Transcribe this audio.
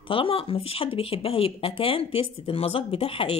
طالما مفيش حد بيحبها يبقى كان tasted، المذاق بتاعها إيه؟